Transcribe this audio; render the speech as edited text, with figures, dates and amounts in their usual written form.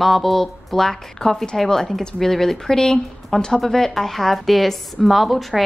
Marble black coffee table. I think it's really, really pretty. On top of it, I have this marble tray.